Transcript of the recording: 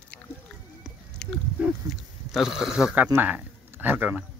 तो उसको काटना है, हर करना।